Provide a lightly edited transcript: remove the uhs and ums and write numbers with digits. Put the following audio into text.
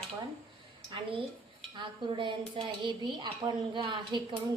आपण आणि हा कुरडयांचा हे बी आपण हे करून.